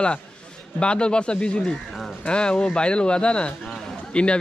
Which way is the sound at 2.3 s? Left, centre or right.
Left.